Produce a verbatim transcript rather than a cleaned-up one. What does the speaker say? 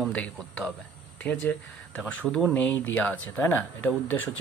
দেখে করতে হবে, ঠিক আছে? দেখো শুধু নেই দেওয়া আছে, তাই না? এটা উদ্দেশ্য।